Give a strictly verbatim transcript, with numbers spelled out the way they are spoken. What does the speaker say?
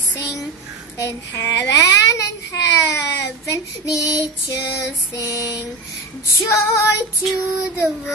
Sing. In heaven and heaven, nature sing. Joy to the world.